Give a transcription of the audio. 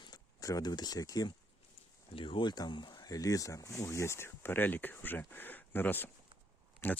Треба дивитися, які. Ліголь, там, Еліза, ну, є перелік вже не раз. На